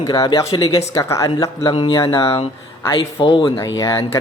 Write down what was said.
Grabe. Actually guys, kaka-unlock lang niya ng iPhone. Ayan.